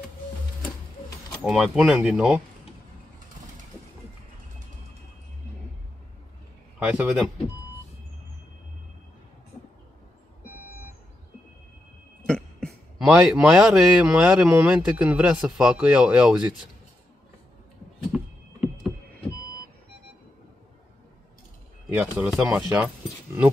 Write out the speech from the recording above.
O mai punem din nou. Hai să vedem. Mai are momente când vrea să facă, ia auziți. Ia să o lăsăm așa. Nu.